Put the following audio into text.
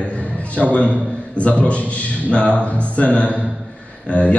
Chciałbym zaprosić na scenę.